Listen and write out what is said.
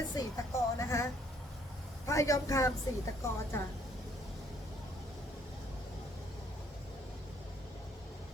สี่ตะกอนะคะ ผ้าย้อมคามสี่ตะกอจ้ะ